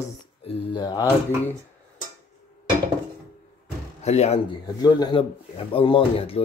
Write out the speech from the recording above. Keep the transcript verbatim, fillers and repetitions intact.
العادي اللي عندي هدول نحن يعني بألمانيا هدول.